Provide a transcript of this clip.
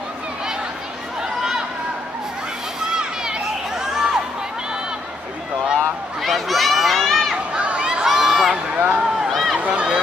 喺邊度啊？叫翻啲人啦，叫翻佢啦，叫翻佢。